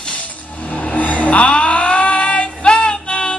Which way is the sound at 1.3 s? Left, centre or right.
Left.